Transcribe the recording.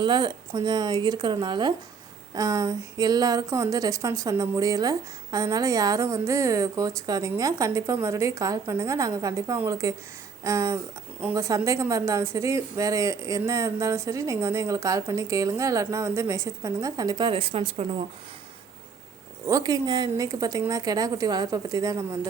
கொஞ்சம் இருக்கிறனால எல்லாருக்கும் வந்து ரெஸ்பான்ஸ் பண்ண முடியலை. அதனால் யாரும் வந்து கோச்சிக்காதீங்க. கண்டிப்பாக மறுபடியும் கால் பண்ணுங்கள். நாங்கள் கண்டிப்பாக உங்களுக்கு உங்கள் சந்தேகமாக இருந்தாலும் சரி, வேறு என்ன இருந்தாலும் சரி, நீங்கள் வந்து எங்களுக்கு கால் பண்ணி கேளுங்க. இல்லாட்டினா வந்து மெசேஜ் பண்ணுங்கள், கண்டிப்பாக ரெஸ்பான்ஸ் பண்ணுவோம். ஓகேங்க, இன்றைக்கி பார்த்திங்கன்னா கெடா குட்டி வளர்ப்பை பற்றி தான் நம்ம வந்து.